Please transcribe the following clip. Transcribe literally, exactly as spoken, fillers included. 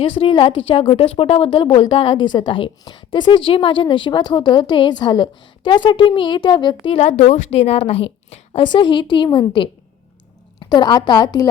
तेजश्रीला तिच्या घटस्फोटाबद्दल बोलताना दिसत आहे. तसेच जे माझ्या नशिबात होतं ते झालं, त्यासाठी मी त्या व्यक्तीला दोष देणार नाही, असंही ती म्हणते. तर आता तिला.